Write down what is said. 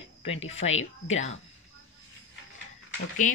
25 gram. Okay.